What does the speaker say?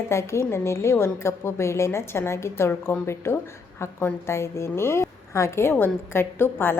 ಅದಾಗಿ ನಾನಿಲ್ಲಿ 1 ಕಪ್ಪು ಬೇಳೆನ ಚೆನ್ನಾಗಿ ತೊಳ್ಕೊಂಬಿಟ್ಟು ಹಾಕ್ಕೊಳ್ತಾ ಇದ್ದೀನಿ. ಹಾಗೆ ಒಂದು ಕಟ್ಟು ಪಾಲಕ್.